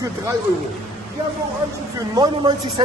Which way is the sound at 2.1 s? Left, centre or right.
Centre.